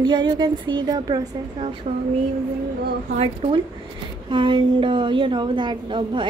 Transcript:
Here you can see the process of me using a hard tool, and you know that.